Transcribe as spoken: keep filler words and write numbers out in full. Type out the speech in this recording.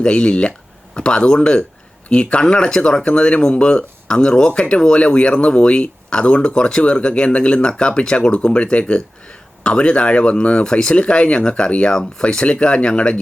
കയ്യിലില്ല. അപ്പോൾ അതുകൊണ്ട് ഈ കണ്ണടച്ച് തുറക്കുന്നതിന് മുമ്പ് അങ്ങ് റോക്കറ്റ് പോലെ ഉയർന്നു പോയി. അതുകൊണ്ട് കുറച്ച് പേർക്കൊക്കെ എന്തെങ്കിലും നക്കാപ്പിച്ച കൊടുക്കുമ്പോഴത്തേക്ക് അവർ താഴെ വന്ന് ഫൈസലിക്കായ ഞങ്ങൾക്കറിയാം, ഫൈസലിക്ക ഞങ്ങളുടെ.